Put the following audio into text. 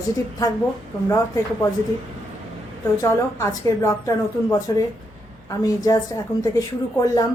Positive থাকবো, তোমরাও থেকো পজিটিভ। তো চলো, আজকের ব্লগটা নতুন বছরে আমি জাস্ট এখন থেকে শুরু করলাম।